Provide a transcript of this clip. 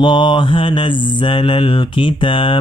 الله نزل الكتاب.